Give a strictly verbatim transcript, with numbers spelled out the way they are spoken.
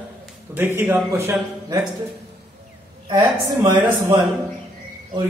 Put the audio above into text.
तो देखिएगा आप question next, x minus one और।